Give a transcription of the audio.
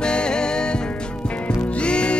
You.